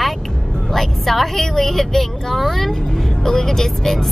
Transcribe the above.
Like, sorry we have been gone, but we've just been